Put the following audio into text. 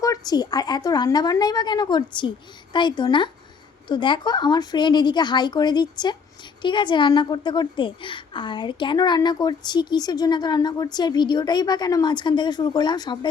করছি আর এত রান্নাবান্নাই বা কেন করছি, তাই তো না? তো দেখো আমার ফ্রেন্ড এদিকে হাই করে দিচ্ছে, ঠিক আছে, রান্না করতে করতে। আর কেন রান্না করছি, কিসের জন্য এত রান্না করছি, আর ভিডিওটাই বা কেন মাঝখান থেকে শুরু করলাম, সবটাই।